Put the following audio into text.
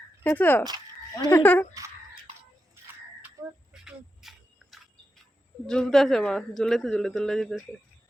দেখছো? ঝুলতেছে মাছ, ঝুলেতে ঝুলে তুলে যেতেছে।